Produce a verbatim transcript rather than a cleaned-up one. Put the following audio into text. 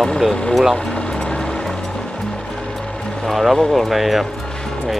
Đường U Long. Rồi đó, con đường này ngày.